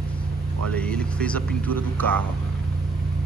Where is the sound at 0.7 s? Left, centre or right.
Centre.